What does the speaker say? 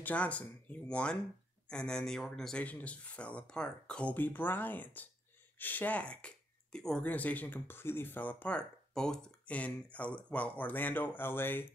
Johnson, he won, and then the organization just fell apart. Kobe Bryant, Shaq, the organization completely fell apart, both in, Orlando, LA,